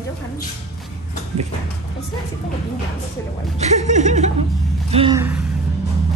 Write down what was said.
Johan. ¿De qué? O sea, así como pintándoselo o algo.